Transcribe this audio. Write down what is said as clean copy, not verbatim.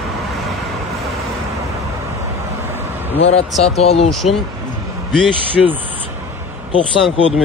Imarat satıp alıw ushın 590 kodı.